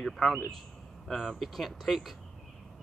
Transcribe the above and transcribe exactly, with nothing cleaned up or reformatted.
Your poundage. Um, it can't take.